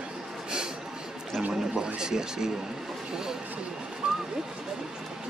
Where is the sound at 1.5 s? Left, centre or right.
Centre.